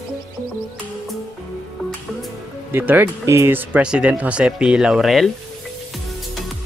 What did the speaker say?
The third is President Jose P. Laurel.